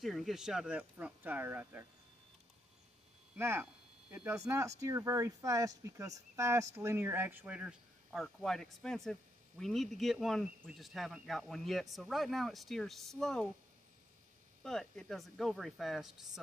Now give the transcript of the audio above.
Steering, get a shot of that front tire right there. Now, it does not steer very fast because fast linear actuators are quite expensive. We need to get one, we just haven't got one yet. So right now it steers slow, but it doesn't go very fast.